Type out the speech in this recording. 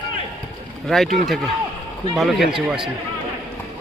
Right wing থেকে খুব ভালো খেলছে ওয়াসিম।